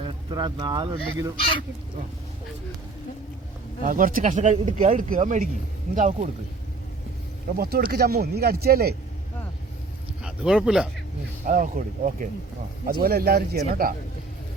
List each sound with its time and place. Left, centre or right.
0.0 s speech: centre
3.8 s speech: right
7.6 s speech: right
10.2 s speech: centre
11.4 s speech: right